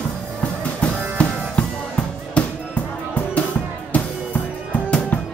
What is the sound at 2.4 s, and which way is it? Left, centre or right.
Music, left.